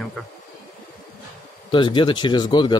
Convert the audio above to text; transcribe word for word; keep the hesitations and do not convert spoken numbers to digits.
То есть где-то через год.